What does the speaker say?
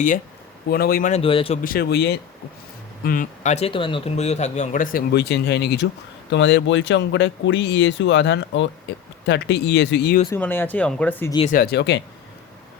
বইয়ে, পুরোনো বই মানে 2024-এর বইয়ে আছে, তোমার নতুন বইও থাকবে অঙ্কটা, বই চেঞ্জ হয়নি কিছু। তোমাদের বলছে অঙ্কটা 20 ইএসইউ আধান ও 30 ইএসইউ, ইএসইউ মানে আছে অঙ্কটা সিজিএসে আছে, ওকে।